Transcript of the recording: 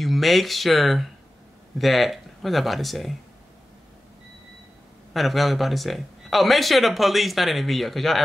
You make sure that, what was I about to say? I don't forgot what I was about to say. Oh, make sure the police not in the video, because y'all.